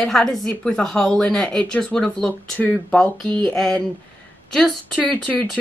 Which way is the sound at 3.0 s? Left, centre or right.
Centre.